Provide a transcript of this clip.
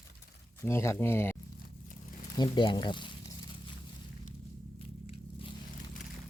นี่ครับนี่ เห็ดแดงครับ